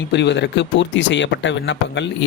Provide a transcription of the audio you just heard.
பணிபுரிவதற்கு பூர்த்தி செய்யப்பட்ட விண்ணப்பங்கள்.